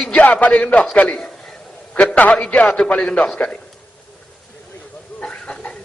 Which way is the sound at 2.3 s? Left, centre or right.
Left.